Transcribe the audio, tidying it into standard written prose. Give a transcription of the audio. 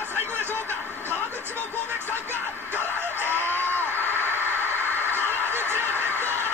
最後でしょうか。川口も攻撃参加。川口の先頭。